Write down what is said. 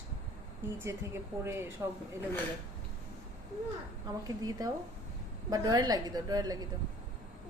নিচে থেকে পড়ে সব এলোমেলো। আমাকে দিয়ে দাও বা ডয়ার লাগিয়ে দাও, ডয়ার লাগিয়ে দাও।